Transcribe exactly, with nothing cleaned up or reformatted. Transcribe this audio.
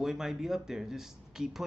Boy might be up there. Just keep pushing.